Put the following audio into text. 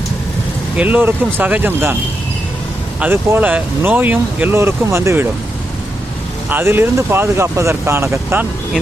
எல்லோருக்கும் சகஜம்தான். அதுபோல நோயும் எல்லோருக்கும் வந்துவிடும். அதிலிருந்து பாதுகாப்பதற்காகத்தான்.